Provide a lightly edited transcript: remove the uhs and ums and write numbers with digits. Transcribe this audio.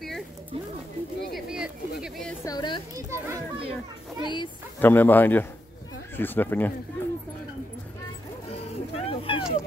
Beer? Can you get me a soda? Beer, please. Coming in behind you. She's sniffing you.